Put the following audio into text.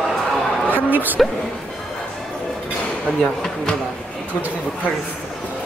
한 입. 아니야, 이건 아니야. 도저히 못하겠어.